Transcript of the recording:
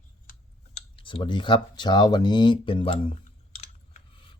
สวัสดีครับ เช้าวันนี้เป็นวัน